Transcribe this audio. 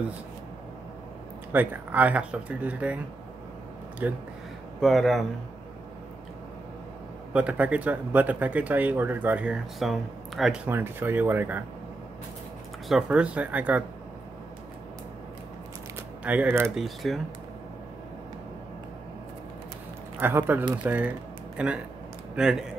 Like, I have stuff to do today. Good. But the package I ordered got here, so I just wanted to show you what I got. So first I got these two. I hope that doesn't say, and